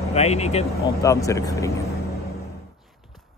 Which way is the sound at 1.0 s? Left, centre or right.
Centre.